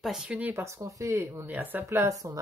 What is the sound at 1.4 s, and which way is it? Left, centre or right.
Speech, right.